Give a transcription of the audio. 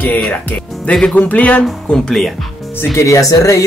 Que era qué. De que cumplían, cumplían. Si quería hacer reír,